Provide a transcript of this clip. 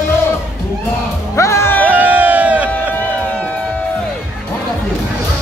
Wonderful.